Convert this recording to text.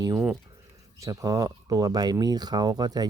นิ้ว เฉพาะตัวใบมีดเขาก็จะ